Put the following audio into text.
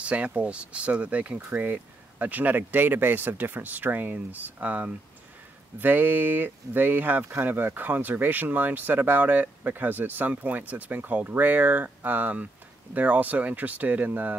Samples so that they can create a genetic database of different strains. They have kind of a conservation mindset about it because at some points it's been called rare. They're also interested in the